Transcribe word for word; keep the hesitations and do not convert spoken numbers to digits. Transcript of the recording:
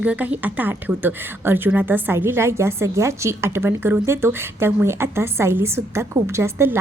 सगळं काही आता आठवतं. अर्जुन आता सायलीला या सगळ्याची आठवण करून देतो, त्यामुळे आता सायलीसुद्धा खूप जास्त.